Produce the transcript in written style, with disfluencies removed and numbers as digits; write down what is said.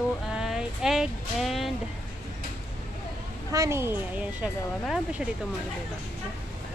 Ay egg and honey. Ayan siya gawa. Marami pa siya dito mga iba-iba.